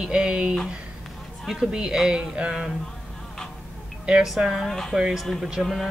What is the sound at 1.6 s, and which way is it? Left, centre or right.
Speech, centre.